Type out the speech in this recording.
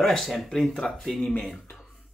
Però è sempre intrattenimento.